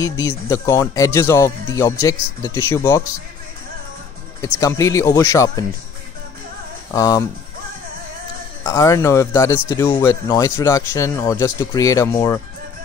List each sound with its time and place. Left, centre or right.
0.0 s speech: centre
4.4 s speech: centre
6.9 s speech: centre
8.6 s speech: centre